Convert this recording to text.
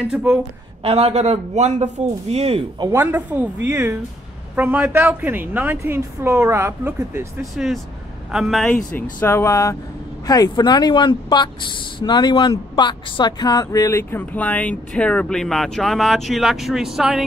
And I got a wonderful view from my balcony, 19th floor up. Look at this. This is amazing. So, hey, for 91 bucks, 91 bucks, I can't really complain terribly much. I'm Archie Luxury signing.